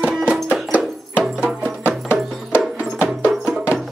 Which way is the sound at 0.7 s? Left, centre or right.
Right.